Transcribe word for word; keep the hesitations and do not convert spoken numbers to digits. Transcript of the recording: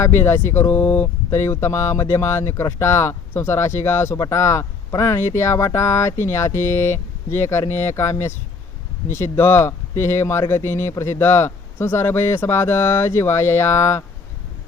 भेदासी करू तरी उत्तमा मध्यमा निकृष्टा संसाराशी गा सुपटा प्राण येते या वाटा तिने आथे. जे करणे काम्य निषिद्ध ते हे मार्ग तिन्ही प्रसिद्ध. संसार भय सबाध जीवायया.